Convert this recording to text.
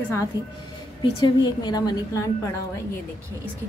साथ ही पीछे भी एक मेरा मनी प्लांट पड़ा हुआ है, ये देखिए इसकी।